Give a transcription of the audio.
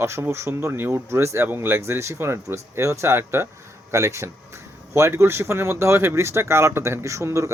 অসম্ভব সুন্দর new dress এবং লাক্সারি শিফনের ড্রেস। এ হচ্ছে আরেকটা collection, white gold শিফনের মধ্যে হবে ফেব্রিক্সটা। কালারটা দেখেন কি সুন্দর।